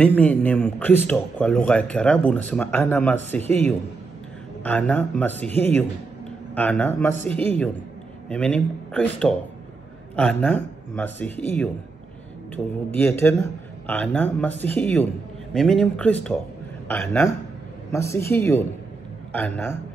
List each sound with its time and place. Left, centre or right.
0.0 s a man's voice: centre